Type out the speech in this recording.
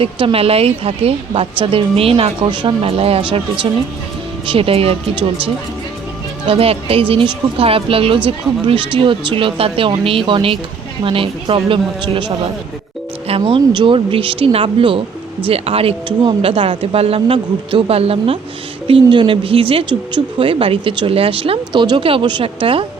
প্রত্যেকটা মেলায়ই থাকে বাচ্চাদের মেন আকর্ষণ মেলায় আসার পেছনে, সেটাই আর কি চলছে। তবে একটাই জিনিস খুব খারাপ লাগলো যে খুব বৃষ্টি হচ্ছিলো, তাতে অনেক অনেক মানে প্রবলেম হচ্ছিলো সবার। এমন জোর বৃষ্টি নামলো যে আর একটুও আমরা দাঁড়াতে পারলাম না, ঘুরতেও পারলাম না। তিনজনে ভিজে চুপচুপ হয়ে বাড়িতে চলে আসলাম। তোজোকে অবশ্য একটা